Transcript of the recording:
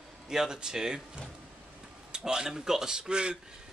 The other two. Right, and then we've got a screw.